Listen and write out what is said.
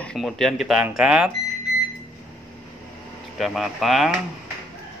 Kemudian kita angkat. Sudah matang.